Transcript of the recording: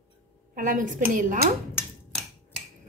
நல்லா மிக்ஸ் பண்ணிடலாம்.